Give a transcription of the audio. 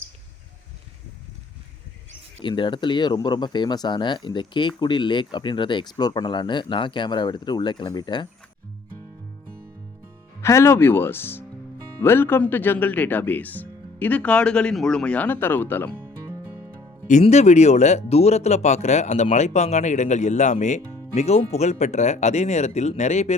இந்த இடத்துலயே ரொம்ப ரொம்ப ஃபேமஸான இந்த கேக்குடி லேக் அப்படின்றத எக்ஸ்ப்ளோர் பண்ணலான்னு நான் கேமரா எடுத்துகிட்டு உள்ளே கிளம்பிட்டேன். Hello viewers, welcome to Jungle Database. இது காடுகளின் முழுமையான தரவுத்தளம். இந்த வீடியோவில் தூரத்தில் பார்க்குற அந்த மலைப்பாங்கான இடங்கள் எல்லாமே மிகவும் புகழ்பெற்ற, அதே நேரத்தில் நிறைய பேர்.